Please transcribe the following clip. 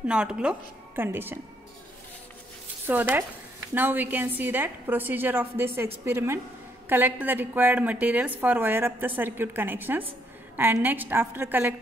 Not glow condition. So that now we can see that procedure of this experiment. Collect the required materials for wire up the circuit connections, and next after